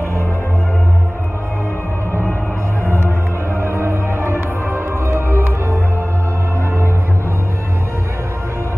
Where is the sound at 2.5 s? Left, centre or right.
Right.